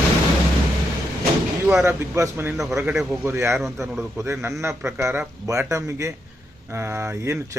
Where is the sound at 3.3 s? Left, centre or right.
Right.